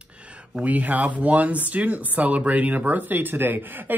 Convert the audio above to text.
We have one student celebrating a birthday today.